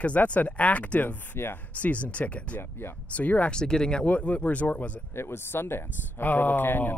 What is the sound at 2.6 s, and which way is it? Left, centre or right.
Speech, left.